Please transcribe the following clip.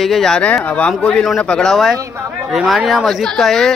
लेके जा रहे हैं, अवाम को भी इन्होंने पकड़ा हुआ है। रहमानिया मस्जिद का ये।